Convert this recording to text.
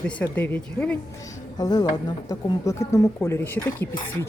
59 гривень. Але ладно, в такому блакитному кольорі ще такі підсвічують.